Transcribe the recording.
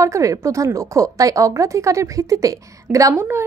সরকারের প্রধান লক্ষ্য। তাই অগ্রাধিকারের ভিত্তিতে গ্রামোন্নয়ন।